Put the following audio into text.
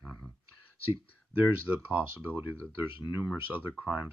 See, there's the possibility that there's numerous other crimes.